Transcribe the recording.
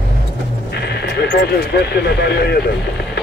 Wychodzę z gościem na Daria 1.